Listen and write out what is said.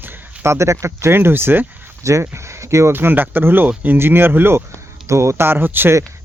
তাদের একটা ট্রেন্ড হয়েছে যে কেউ একজন ডাক্তার হলো, ইঞ্জিনিয়ার হলো, তো তার হচ্ছে